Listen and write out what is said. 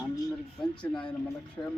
అందరికి పంచి నాయన మళ్ళీ క్షేమ.